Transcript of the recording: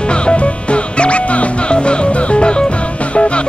(no speech)